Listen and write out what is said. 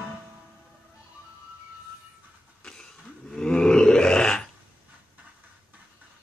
(no speech)